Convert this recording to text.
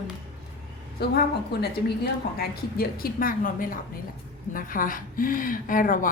สุขภาพของคุณอาจจะมีเรื่องของการคิดเยอะคิดมากนอนไม่หลับนี่แหละนะคะ ให้ระวัง